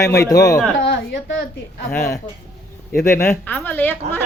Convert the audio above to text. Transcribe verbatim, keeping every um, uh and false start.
काय माहित हो. हा, येतं ते हा. आपोआपच. येते ना. आम्हाला एक.